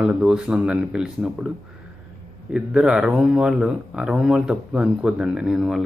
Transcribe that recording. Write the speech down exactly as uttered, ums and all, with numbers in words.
వాళ్ళ దోస్తులందరినీ పిలిచినప్పుడు ఇద్దరు అరవం వాళ్ళు, అరవం వాళ్ళు తప్పుగా అనుకోవద్దండి, నేను వాళ్ళ.